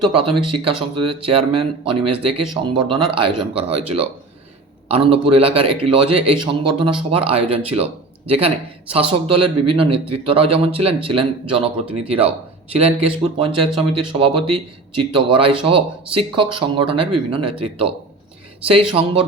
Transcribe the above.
প্রাথমিক শিক্ষা সংসদের চেয়ারম্যান অনিমেষ দেকে সংবর্ধনার আয়োজন করা হয়েছিল। আনন্দপুর এলাকার একটি লজে এই সংবর্ধনা সভার আয়োজন ছিল, যেখানে শাসক দলের বিভিন্ন নেতৃত্বরাও যেমন ছিলেন, ছিলেন জনপ্রতিনিধিরাও ছিলেন। কেশপুর পঞ্চায়েত সমিতির সভাপতি চিত্ত গড়াই সহ শিক্ষক সংগঠনের বিভিন্ন নেতৃত্ব। সেই সংবর্ধনা।